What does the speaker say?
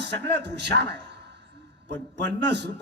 सगळ्यात हुशार आहे, पण 50 रुपये.